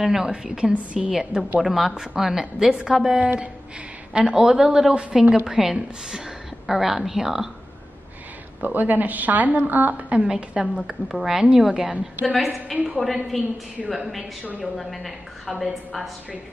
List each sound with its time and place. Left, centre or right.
0.0 s a woman's voice: centre
1.6 s a woman's voice: centre
8.6 s a woman's voice: right
10.3 s a woman's voice: centre